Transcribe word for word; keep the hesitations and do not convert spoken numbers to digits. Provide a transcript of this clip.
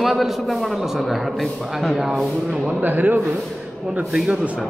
ಗೋವಾದಲ್ಲಿ ಸುದ್ದ ಮಾಡಲ್ಲ ಸರ್ ಆ ಟೈಪ್. ಅಲ್ಲಿ ಆ ಊರಿನ ಒಂದು ಹರಿಯೋದು, ಒಂದು ತೆಗಿಯೋದು ಸರ್.